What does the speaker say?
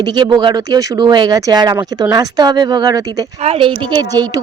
এদিকে ভোগারতিও শুরু হয়ে গেছে, আর আমাকে তো নাচতে হবে ভোগারতিতে। আর এইদিকে যেইটুকু।